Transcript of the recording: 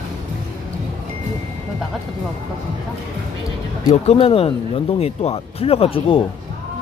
이거 나갔다 돌아볼까, 진짜? 이거 끄면은 연동이 또 풀려가지고.